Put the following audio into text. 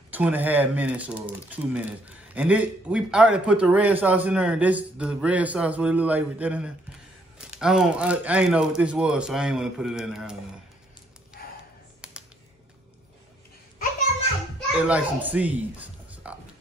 2.5 minutes or 2 minutes. And we already put the red sauce in there. And this the red sauce, what it look like with that in there. I ain't know what this was, so I ain't want to put it in there. I don't know. It like some seeds.